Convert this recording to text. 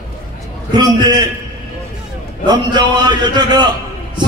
그런데 남자와 여자가